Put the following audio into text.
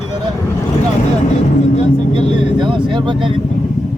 ಇದ್ದಾರೆ. ಇನ್ನು ಅತಿ ಅತಿ ಹೆಚ್ಚು ಜನಸಂಖ್ಯೆಯಲ್ಲಿ ಜನ ಸೇರಬೇಕಾಗಿತ್ತು.